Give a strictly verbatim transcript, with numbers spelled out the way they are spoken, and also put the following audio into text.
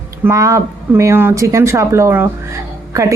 మా మేము చికెన్ షాప్లో కటింగ్.